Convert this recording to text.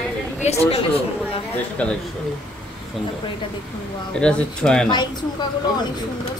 Best collection গুলো। Best collection, সুন্দর। তারপর এটা দেখুন, ওয়াও। এটা হচ্ছে 6 আনা। বাইক ঝুমকাগুলো অনেক সুন্দর।